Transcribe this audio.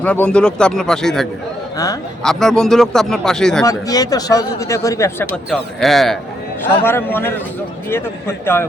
আপনার বন্ধু লোক তো আপনার পাশেই থাকবে। হ্যাঁ, আপনার বন্ধু লোক তো আপনার পাশেই থাকবে। তোমার দিয়েই তো সহযোগিতা করে ব্যবসা করতে হবে। হ্যাঁ, সবার মনের দিয়ে তো করতে হবে।